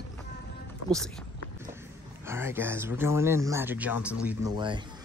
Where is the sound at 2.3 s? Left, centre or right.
Centre.